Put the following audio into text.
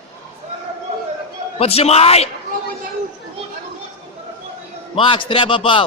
Поджимай! Макс, треба бал.